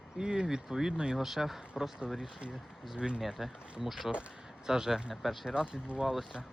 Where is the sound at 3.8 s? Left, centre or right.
Centre.